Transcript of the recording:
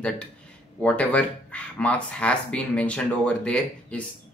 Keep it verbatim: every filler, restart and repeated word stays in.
That whatever marks has been mentioned over there is.